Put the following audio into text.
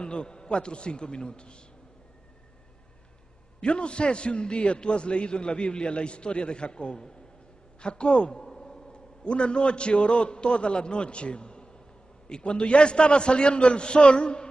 4 o 5 minutos. Yo no sé si un día tú has leído en la Biblia la historia de Jacob. Jacob una noche oró toda la noche y cuando ya estaba saliendo el sol,